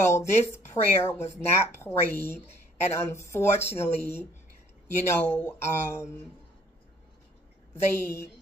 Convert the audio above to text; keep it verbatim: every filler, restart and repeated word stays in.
This prayer was not prayed, and unfortunately, you know, um, they.